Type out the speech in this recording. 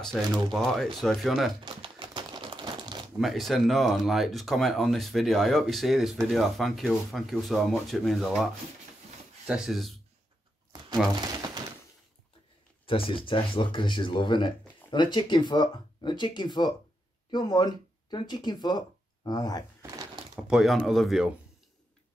Saying who bought it. So if you wanna make yourself known, like, just comment on this video. I hope you see this video. Thank you so much. It means a lot. Tess is, well, Tess is Tess. Look at her, she's loving it. On a chicken foot, on a chicken foot. Do you want one? Do you want a chicken foot? All right. I'll put you on other view.